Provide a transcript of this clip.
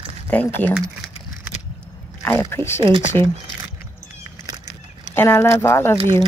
Thank you. I appreciate you. And I love all of you.